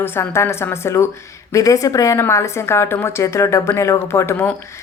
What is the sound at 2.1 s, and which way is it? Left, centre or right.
A woman's voice, left.